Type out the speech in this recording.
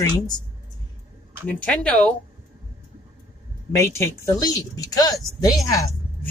Screens, Nintendo may take the lead because they have